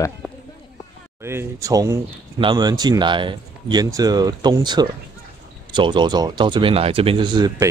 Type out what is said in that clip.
从南门进来，沿着东侧走走走到这边来，这边就是北。